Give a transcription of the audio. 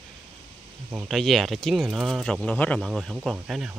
Còn trái già trái chín thì nó rụng đâu hết rồi mọi người, không còn cái nào.